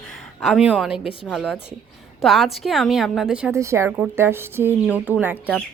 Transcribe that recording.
আমিও অনেক বেশি ভালো আছি। তো আজকে আমি আপনাদের সাথে শেয়ার করতে আসছি নতুন একটা